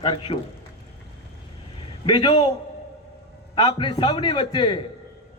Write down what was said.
કરશું. બીજું, આપણી સૌની વચ્ચે.